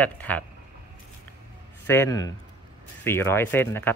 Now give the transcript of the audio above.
อกถัก เส้น 400 เส้นนะครับ